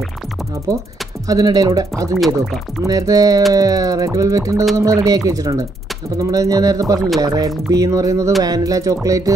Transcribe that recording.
അപ്പോൾ അതിനിടയിലൂടെ അതും ചെയ്ത് നോക്കാം. നേരത്തെ റെഡ് വെൽവെറ്റിന്റെത് നമ്മൾ റെഡിയാക്കി വെച്ചിട്ടുണ്ട്. അപ്പോൾ നമ്മൾ ഞാൻ നേരത്തെ പറഞ്ഞില്ലേ, റെഡ് ബി എന്ന് പറയുന്നത് വാനില ചോക്ലേറ്റ്.